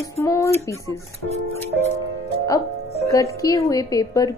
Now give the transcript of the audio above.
Small pieces. अब cut किए हुए पेपर।